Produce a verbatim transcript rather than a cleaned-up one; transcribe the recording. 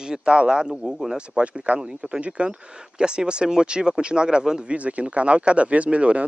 Digitar lá no Google, né? Você pode clicar no link que eu estou indicando, porque assim você me motiva a continuar gravando vídeos aqui no canal e cada vez melhorando.